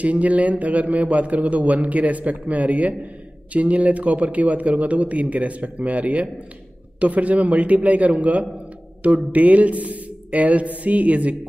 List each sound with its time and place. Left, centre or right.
0.0 s a man's voice: right